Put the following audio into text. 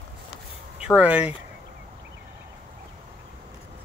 Tray.